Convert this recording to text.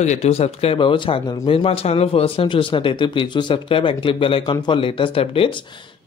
Forget to subscribe our channel. మీరు మా channel first time చూసినట్టయితే please to subscribe and click bell icon for latest updates.